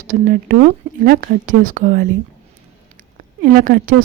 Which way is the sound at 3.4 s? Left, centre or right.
Right.